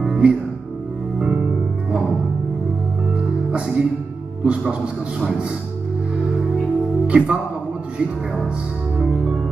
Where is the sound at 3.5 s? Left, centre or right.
Centre.